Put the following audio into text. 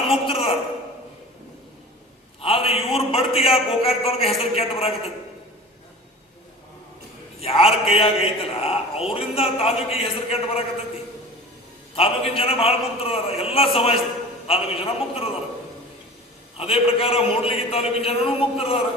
ಮುಕ್ತರದಾರ. ಆದ್ರೆ ಇವ್ರ ಬಡ್ತಿಗೆ ಆ ಗೋಕಾಕ್ ತಾಲೂಕು ಹೆಸರು ಕೆಟ್ಟ ಬರಾಕತ್ತೈತಿ. ಯಾರ ಕೈಯಾಗ ಐತಲ್ಲ ಅವರಿಂದ ತಾಲೂಕಿಗೆ ಹೆಸರು ಕೆಟ್ಟ ಬರಾಕತ್ತೈತಿ. ತಾಲೂಕಿನ ಜನ ಬಹಳ ಮುಕ್ತರದಾರ, ಎಲ್ಲ ಸಮಾಜ ತಾಲೂಕಿನ ಜನ ಮುಕ್ತರದಾರ. ಅದೇ ಪ್ರಕಾರ ಮೂಡಲಗಿ ತಾಲೂಕಿನ ಜನರು ಮುಕ್ತರದಾರ.